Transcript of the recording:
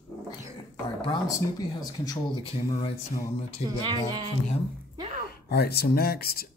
All right, Brown Snoopy has control of the camera rights now. I'm going to take that back from him. No. All right, so next,